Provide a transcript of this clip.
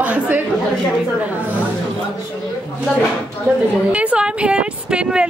So I'm here at Spin Valley.